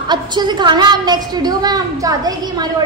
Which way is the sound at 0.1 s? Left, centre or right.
Centre.